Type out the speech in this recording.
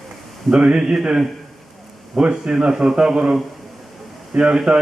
Дорогі діти, гості нашого табору, я вітаю.